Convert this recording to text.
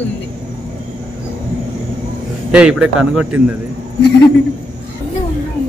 ఏ ఇప్పుడే కనుగొట్టింది అది.